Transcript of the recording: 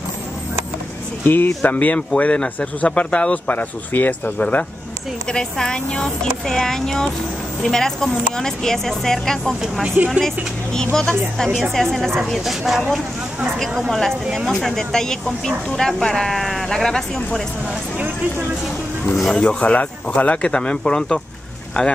Sí. Y también pueden hacer sus apartados para sus fiestas, ¿verdad? Sí. 3 años, 15 años, primeras comuniones que ya se acercan, confirmaciones y bodas. También se hacen las servilletas para bodas. Es que como las tenemos en detalle con pintura para la grabación, por eso no las tenemos. Y ojalá que también pronto hagan.